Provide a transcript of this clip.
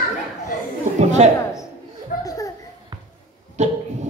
Potser.